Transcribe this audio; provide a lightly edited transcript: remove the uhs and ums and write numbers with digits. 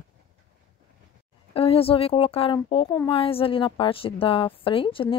Eu resolvi colocar um pouco mais ali na parte da frente, né?